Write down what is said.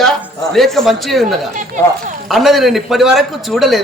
లేక మంచిగా ఉన్నదా అన్నది నేను ఇప్పటి వరకు చూడలేదు.